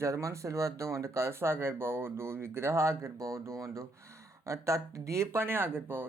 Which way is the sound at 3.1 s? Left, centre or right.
Right.